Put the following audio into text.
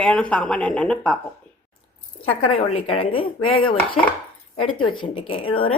தேவையான சாமான் என்னென்னு பார்ப்போம். சர்க்கரை உள்ளிக்கிழங்கு வேக வச்சு எடுத்து வச்சுட்டுருக்கேன். இது ஒரு